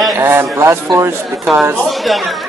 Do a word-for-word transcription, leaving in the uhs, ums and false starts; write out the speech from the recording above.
And Blast Forge because.